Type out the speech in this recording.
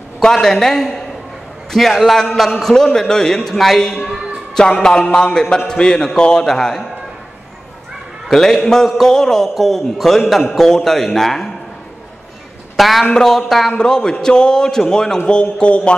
គាត់តែនេះភ្ញាក់ឡើងដឹងខ្លួនវាដូចរៀងថ្ងៃចង់ដល់ម៉ោងគេបិទទ្វារនគរទៅហើយ កលេចមើលគោរកគោមិនឃើញ ដឹងគោទៅឯណា តាមរតាមរវាចូលជាមួយនឹងវងគោរបស់។